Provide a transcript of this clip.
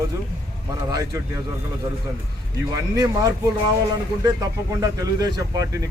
రోజు మన రాయచోటి నియోజకవర్గంలో జరుగుతుంది. ఇవన్నీ మార్పులు రావాలనుకుంటే తప్పకుండా తెలుగుదేశం పార్టీని.